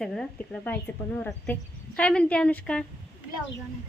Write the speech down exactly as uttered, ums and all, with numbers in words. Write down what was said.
सगळं तिकडं बायचं पण उरकते. काय म्हणते अनुष्का? ब्लाऊज.